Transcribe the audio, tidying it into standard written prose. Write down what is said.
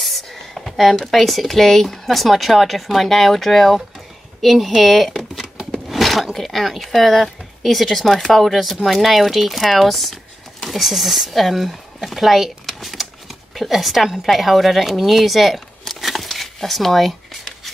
But basically, that's my charger for my nail drill. In here, I can't get it out any further. These are just my folders of my nail decals. This is a plate, a stamping plate holder. I don't even use it. That's my